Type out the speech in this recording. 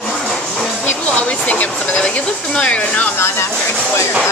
People always think I'm somebody. They're like, you look familiar. I go, no, I'm not an actor, I swear.